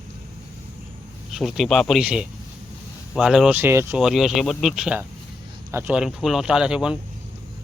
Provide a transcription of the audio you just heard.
સુરતી પાપડી છે, વાલેરો છે, ચોરીઓ છે, બધું જ છે. આ ચોરીનું ફૂલો ચાલે છે પણ.